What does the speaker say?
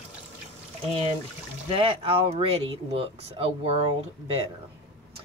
And that already looks a world better.